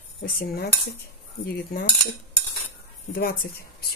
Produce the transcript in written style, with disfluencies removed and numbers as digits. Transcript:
18, 19, 20. Все.